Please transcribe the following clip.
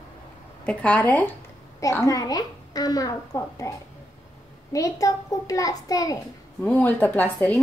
Pe care am acoperit-o cu plastelină. Multă plastelină.